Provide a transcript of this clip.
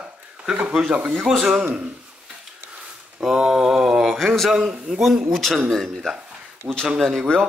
그렇게 보이지 않고 이곳은 횡성군 우천면입니다. 우천면이고요.